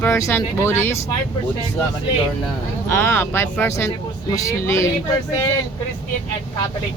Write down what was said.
Percent Buddhist. 5% Buddhist nga man ni Lorna. Ah, 5% Muslim. 3% Christian and Catholic.